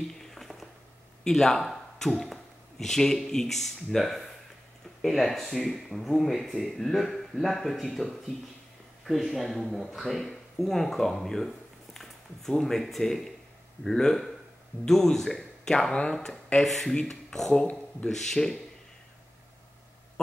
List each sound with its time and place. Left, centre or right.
0.2 s a sound: centre
1.2 s speech: centre
17.5 s speech: centre
18.1 s speech: centre